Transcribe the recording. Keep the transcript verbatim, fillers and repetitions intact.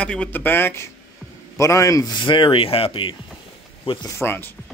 Happy with the back, but I'm very happy with the front.